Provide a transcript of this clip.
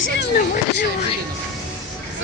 Сильно.